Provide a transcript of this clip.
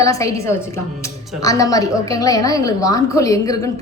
எல்லாம் சைடிஷாக வச்சுக்கலாம். அந்த மாதிரி ஓகேங்களா? ஏன்னா எங்களுக்கு வான்கோழி எங்கே இருக்குன்னு.